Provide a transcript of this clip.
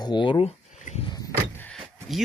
Гору. І